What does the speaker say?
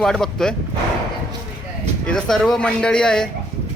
वाट बघतोय. इथं सर्व मंडळी आहे.